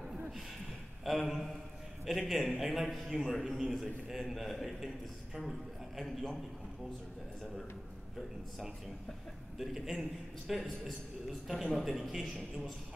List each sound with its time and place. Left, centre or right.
1.0 s a man's voice: centre
9.6 s a man's voice: centre